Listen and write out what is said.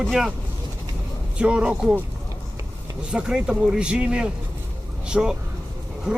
Грудня цього року в закритому режимі, що.